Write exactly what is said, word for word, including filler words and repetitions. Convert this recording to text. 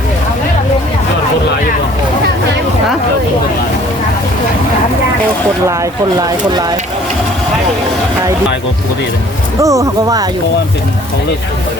ยอดคนหลายอยู่บ่ ฮะ โอ้คนหลายคนหลายคนหลาย ขายดี หลายกว่าปกติเลย เออเขาก็ว่าอยู่ เพราะว่ามันเป็นเขาเลิก